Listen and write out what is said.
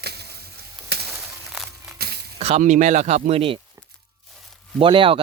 ค่ำอีกไหมล่ะครับ มื้อนี้ บ่แล้วก็